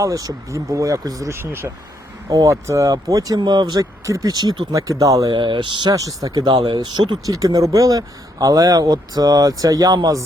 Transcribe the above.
Щоб їм було якось зручніше. От, потім вже кирпичі тут накидали, ще щось накидали. Що тут тільки не робили, але от ця яма.